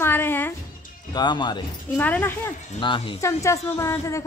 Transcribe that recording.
मारे हैं। कहाँ मारे? ये मारे ना है? नहीं। चमचा इसमें बनाते देखो।